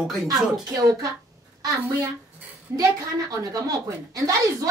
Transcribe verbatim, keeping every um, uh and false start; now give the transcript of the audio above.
In short. Amukeuka amwia ndekana ona kama okwenda, and that is.